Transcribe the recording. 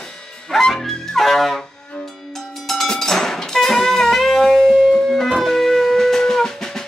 (no speech)